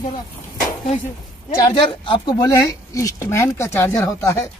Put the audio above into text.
कैसे चार्जर आपको बोले हैं, ईस्टमैन का चार्जर होता है।